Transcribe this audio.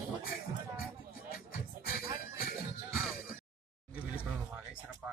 விழிப்புணர்வாக சிறப்பாக.